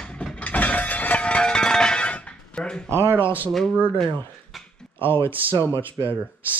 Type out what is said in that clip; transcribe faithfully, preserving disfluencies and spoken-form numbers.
Ready? All right, Austin, lower her down. Oh, it's so much better.